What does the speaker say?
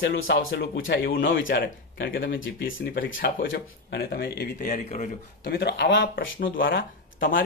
સહેલું સાવ સહેલું પૂછાય એવું ન વિચારે, કારણ કે તમે જીપીએસસીની પરીક્ષા આપો છો અને તમે એવી તૈયારી કરો છો. તો મિત્રો, આવા પ્રશ્નો દ્વારા તમારી